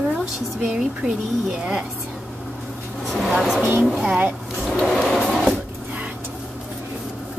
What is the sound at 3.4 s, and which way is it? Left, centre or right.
Speech, centre.